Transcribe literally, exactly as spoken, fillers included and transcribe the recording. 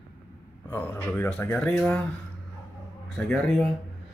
Vamos a subir hasta aquí arriba. Hasta aquí arriba.